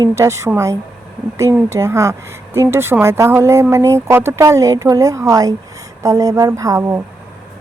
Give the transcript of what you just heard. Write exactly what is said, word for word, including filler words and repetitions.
তিনটার সময়, তিনটে, হ্যাঁ তিনটের সময়। তাহলে মানে কতটা লেট হলে হয় তাহলে এবার ভাবো।